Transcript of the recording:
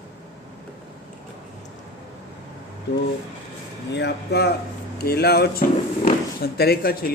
तो ये आपका केला और संतरे का।